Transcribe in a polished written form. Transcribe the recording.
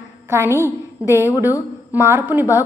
కానీ దేవుడు మార్పుని బహు.